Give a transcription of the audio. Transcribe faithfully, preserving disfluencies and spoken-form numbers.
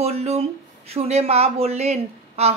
বললুম, শুনে মা বললেন, আহা।